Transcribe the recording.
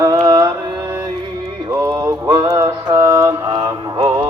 Maryi ogłasza nam.